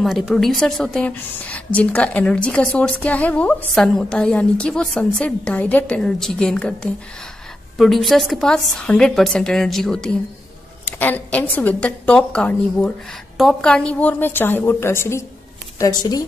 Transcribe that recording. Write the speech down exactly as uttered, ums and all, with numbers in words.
हमारे प्रोड्यूसर्स होते हैं, जिनका एनर्जी का सोर्स क्या है, वो सन होता है, यानी कि वो सन से direct energy gain करते हैं। प्रोड्यूसर्स के पास hundred percent energy होती है। And ends with the top carnivore. Top carnivore में चाहे वो टर्शरी टर्शरी।